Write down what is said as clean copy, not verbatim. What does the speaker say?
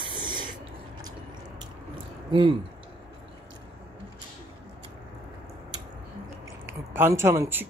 반찬은.